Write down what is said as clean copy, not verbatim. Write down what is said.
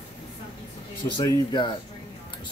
So say you've got